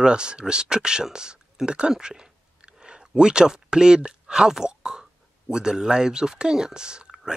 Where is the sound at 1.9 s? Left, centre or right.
Centre.